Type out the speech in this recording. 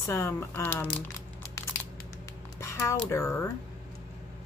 Some powder.